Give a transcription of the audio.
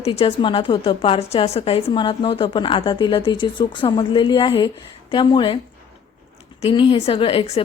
तिच्याच मनात होतं, पार्थच्या असं काहीच मनात नव्हतं. पण आता तिला तिची चूक समजलेली आहे, त्यामुळे तिने हे सगळं एक्सेप्ट.